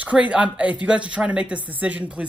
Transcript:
It's crazy. If you guys are trying to make this decision, please.